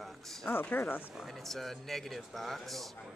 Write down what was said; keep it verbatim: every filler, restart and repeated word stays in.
Box. Oh, Paradox box. And it's a negative box.